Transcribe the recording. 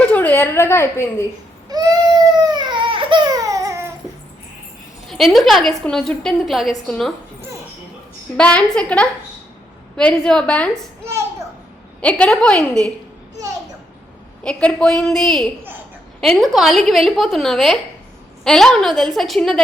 చూడు, ఎర్రగా అయిపోయింది. ఎందుకు లాగేసుకున్నావు జుట్టు? ఎందుకు లాగేసుకున్నావు? బ్యాండ్స్ ఎక్కడ? Where is your bands? ఎక్కడ పోయింది? ఎక్కడ పోయింది? ఎందుకు అలిగి వెళ్ళిపోతున్నావే? ఎలా ఉన్నావు తెలుసా? చిన్న.